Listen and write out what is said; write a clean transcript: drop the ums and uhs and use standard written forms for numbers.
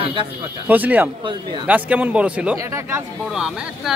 গাছ পাকা। ফজলি আম। ফজলি আম। গাছ কেমন বড় ছিল? এটা গাছ বড় আম, একটা।